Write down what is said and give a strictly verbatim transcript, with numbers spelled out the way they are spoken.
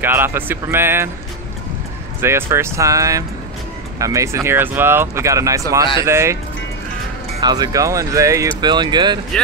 Got off of Superman. Zaya's first time. Got Mason here as well. We got a nice launch today. How's it going, Zay? You feeling good? Yeah.